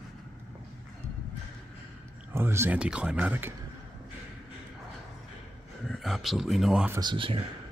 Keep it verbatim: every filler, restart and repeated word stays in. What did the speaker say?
Oh, this is anticlimactic. There are absolutely no offices here.